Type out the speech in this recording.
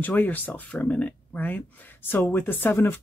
Enjoy yourself for a minute, right? So with the Seven of